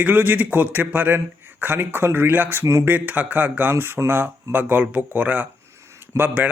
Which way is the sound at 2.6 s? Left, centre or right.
Right.